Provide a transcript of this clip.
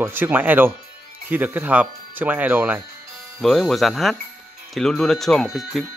Của chiếc máy idol khi được kết hợp chiếc máy idol này với một dàn hát thì luôn luôn nó cho một cái tiếng.